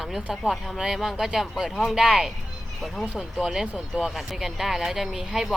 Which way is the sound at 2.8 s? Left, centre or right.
Centre.